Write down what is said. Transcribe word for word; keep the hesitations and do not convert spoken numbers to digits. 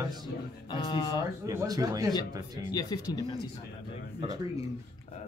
Uh, Yeah, the two links yeah, and fifteen. Yeah, fifteen defense. He's not that big. Okay. Intriguing.